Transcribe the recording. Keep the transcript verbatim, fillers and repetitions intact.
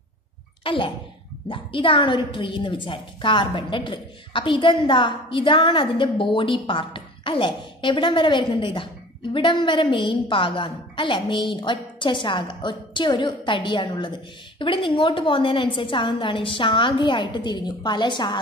അല്ലേ? ഇതാണ് ഒരു ട്രീ എന്ന് വിചാരിക്കും, കാർബണിന്റെ ട്രീ. അപ്പൊ ഇതെന്താ? ഇതാണ് അതിന്റെ ബോഡി പാർട്ട് അല്ലേ? എവിടം വരെ വരുന്നുണ്ട്? ഇതാ ഇവിടം വരെ മെയിൻ പാകാണ് അല്ലെ? മെയിൻ ഒറ്റ ശാഖ, ഒറ്റ ഒരു തടിയാണുള്ളത്. ഇവിടെ നിന്ന് ഇങ്ങോട്ട് പോകുന്നതിനനുസരിച്ച് അതെന്താണ്? ശാഖയായിട്ട് തിരിഞ്ഞു, പല ശാഖ.